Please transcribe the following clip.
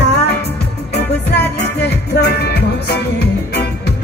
Mogłeś zranić mnie trochę mocniej.